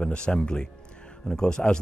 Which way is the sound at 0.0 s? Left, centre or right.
Centre.